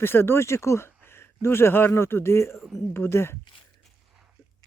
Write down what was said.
Після дощику дуже гарно туди буде.